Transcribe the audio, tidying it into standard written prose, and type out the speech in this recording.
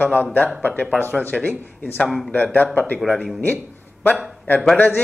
On that particular personal sharing in that particular unit, but advertising.